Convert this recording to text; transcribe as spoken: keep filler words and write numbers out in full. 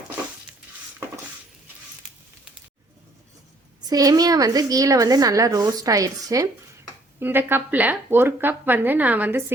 சேமியா வந்து கீழே வந்து நல்லா ரோஸ்ட் ஆயிடுச்சு. இந்த கப்பில் ஒரு கப் வந்து நான் வந்து.